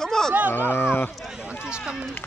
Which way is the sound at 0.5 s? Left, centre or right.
Left.